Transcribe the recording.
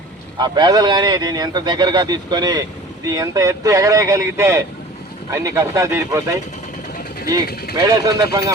ఆ పేదలు కానీ దీన్ని ఎంత దగ్గరగా తీసుకొని ఇది ఎంత ఎత్తు ఎగరేయగలిగితే అన్ని కష్టాలు తీరిపోతాయి. ఈ మేడే సందర్భంగా.